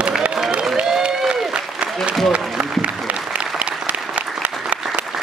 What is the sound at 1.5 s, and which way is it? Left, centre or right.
Applause, right.